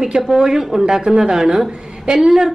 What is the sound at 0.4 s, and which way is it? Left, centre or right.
A woman's voice, centre.